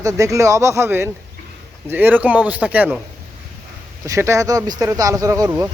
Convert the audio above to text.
তো দেখলে অবাক হবেন যে এরকম অবস্থা কেন, তো সেটা হয়তো বিস্তারিত আলোচনা করব।